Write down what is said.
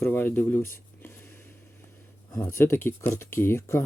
Відкриваю, дивлюсь. А, це такі картки.